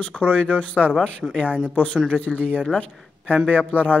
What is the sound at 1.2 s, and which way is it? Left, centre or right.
Speech, centre.